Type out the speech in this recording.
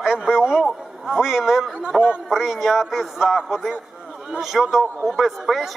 НБУ винен був прийняти заходи щодо убезпечення.